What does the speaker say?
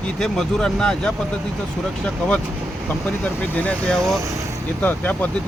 इथे मजुरांना ज्या पद्धतीचं सुरक्षा कवच कंपनीतर्फे देण्यात यावं येतं, त्या पद्धती.